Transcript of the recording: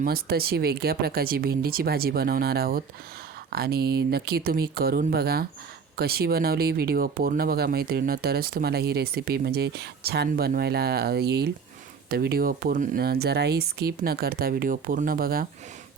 मस्त अशी वेगळ्या प्रकारची भेंडीची भाजी बनवणार आहोत आणि नक्की तुम्ही करून बघा. कशी बनवली व्हिडिओ पूर्ण बघा मैत्रिणींनो, तरच तुम्हाला ही रेसिपी म्हणजे छान बनवायला येईल. तर व्हिडिओ पूर्ण जराही स्किप न करता व्हिडिओ पूर्ण बघा.